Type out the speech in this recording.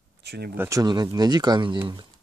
Что-нибудь. А что, не найди, найди камень где-нибудь.